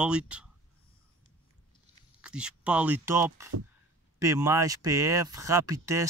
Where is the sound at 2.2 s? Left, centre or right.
Centre.